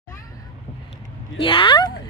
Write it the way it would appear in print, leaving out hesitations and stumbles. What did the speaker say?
Yeah?